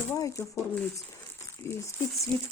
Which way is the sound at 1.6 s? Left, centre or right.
Left.